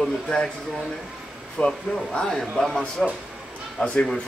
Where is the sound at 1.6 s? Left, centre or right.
Left.